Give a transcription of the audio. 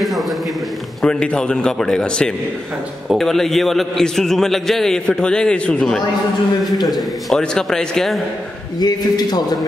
20,000 की पड़ेगा। 20,000 का पड़ेगा सेम। हाँ। ये वाला इसुजू में लग जाएगा, ये फिट हो जाएगा इसुजू में? हाँ, इसुजू में फिट हो जाएगा। और इसका प्राइस क्या है? ये 50,000।